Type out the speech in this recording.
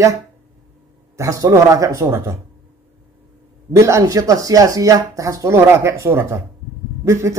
تحصلوه رافع صورته، بالأنشطة السياسية تحصلوه رافع صورته.